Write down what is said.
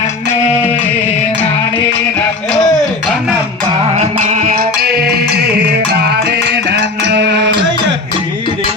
நன்னே நானே நன்னோ தன்னம் தானே நானே நன்னோ.